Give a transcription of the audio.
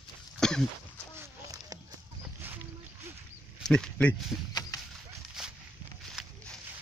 Li, li.